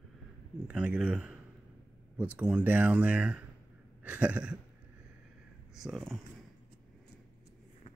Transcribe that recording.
You kind of get a what's going down there. So.